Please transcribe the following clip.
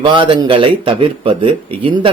விவாதங்களை தவிர்ப்பது இந்த